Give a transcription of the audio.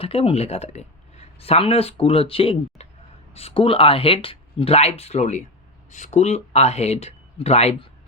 থাকে এবং লেখা থাকে। সামনের স্কুল হচ্ছে school ahead, drive slowly. School ahead, drive.